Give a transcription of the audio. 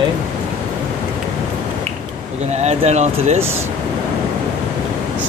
Okay. We're going to add that onto this.